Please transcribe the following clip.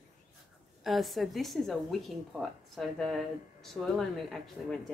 So this is a wicking pot, so the soil only actually went